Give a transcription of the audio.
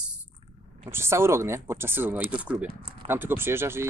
No przez cały rok, nie? Podczas sezonu, no i to w klubie. Tam tylko przyjeżdżasz i